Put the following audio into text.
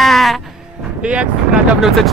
Ekstra, dobro.